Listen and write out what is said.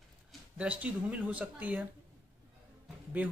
दृष्टि धूमिल हो सकती है।